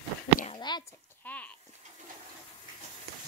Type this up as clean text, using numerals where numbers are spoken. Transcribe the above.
Now that's a cat.